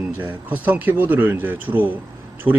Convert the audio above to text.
이제 커스텀 키보드를 이제 주로 조립.